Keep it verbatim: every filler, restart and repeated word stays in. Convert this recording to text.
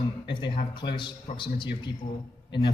If they have close proximity of people in their